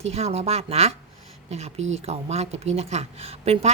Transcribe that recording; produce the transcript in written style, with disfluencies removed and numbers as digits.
ที่500 บาทนะ นะคะ พี่เก่ามากจ้ะพี่นะคะ เป็นพระ